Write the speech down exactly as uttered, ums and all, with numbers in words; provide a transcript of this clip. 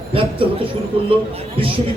ব্যাপ্ত হতে শুরু করলো। বিশ্ববিদ্যালয়।